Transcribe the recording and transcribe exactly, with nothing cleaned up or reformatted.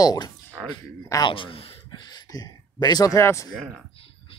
Old. I do. Ouch. Baseball caps? Yeah.